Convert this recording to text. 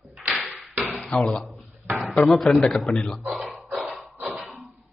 அவ்வளோதான். அப்புறமா ஃப்ரண்ட்டை கட் பண்ணிடலாம்.